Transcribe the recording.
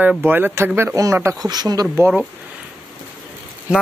Boiler থাকবে, আর ওড়নাটা খুব সুন্দর বড়।